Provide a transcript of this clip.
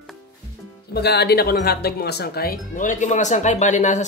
So, mag-a-add din ako ng hotdog mga sangkay. Ulit yung mga sangkay, bali nasa